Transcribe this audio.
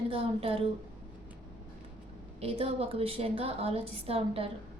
ఉంటారు. ఏదో ఒక విషయంగా ఆలోచిస్తూ ఉంటారు.